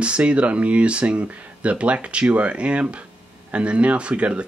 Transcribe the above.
See that I'm using the Blackduo amp, and then now if we go to the